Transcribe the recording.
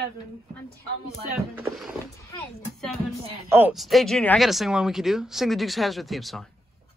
7. I'm 10. I'm 7. I'm 10. 7. 10. Oh, hey, Junior, I got a sing along we could do. Sing the Dukes Hazzard theme song.